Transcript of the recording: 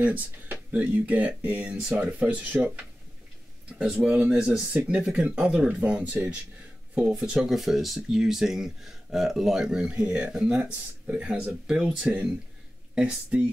That you get inside of Photoshop as well. And there's a significant other advantage for photographers using Lightroom here, and that's that it has a built-in SD